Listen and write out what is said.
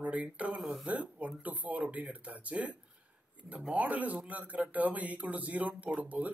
நம்மளோட இன்டர்வல் வந்து 1 to 4 அப்படின்னு எடுத்தாச்சு. இந்த மாடுலஸ் உள்ள இருக்கிற term equal to 0ன்னு போடும்போது.